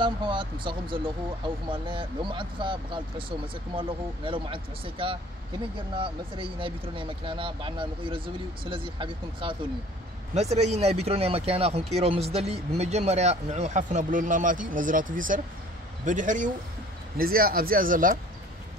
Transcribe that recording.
ሰላም ኣሕዋት፣ ምሳኹም ዘለኹ ሓውኹም ኣነ። ሎማዓንቲ ከዓ ብኻልእ ትሕዝቶ መፂአኩም ኣለኹ። ናይ ሎማዓንቲ ትሕዝቶይ ከዓ ከመይ ጌርና መፅረዪ ናይ ቢትሮ ናይ መኪናና ባዕልና ንቕይሮ ዝብል እዩ። ስለዚ ሓቢርኩም ተኸታተሉኒ። መፅረዪ ናይ ቢትሮ ናይ መኪናና ክንቅይሮ ምስ ደሊ ብመጀመርያ ንዑ ሓፍ ነብለሉና ማለት እዩ፣ ነዚ ራቱ ፊሰር። ብድሕሪኡ ነዚኣ ኣብዚኣ ዘላ።